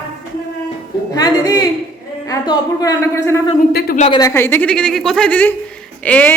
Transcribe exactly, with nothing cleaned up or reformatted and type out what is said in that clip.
হ্যাঁ দিদি, এত অপূর্ব রান্না করেছেন, আপনার মুখটা একটু ব্লগে দেখাই। দেখি দেখি দেখি, কোথায় দিদি? এ।